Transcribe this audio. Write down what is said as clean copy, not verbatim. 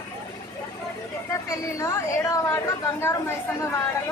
పెద్దపల్లిలో 7వ వార్డులో బంగారు మైసమ్మ వాడలో.